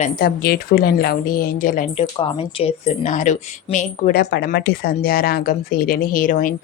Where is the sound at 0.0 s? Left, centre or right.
Left.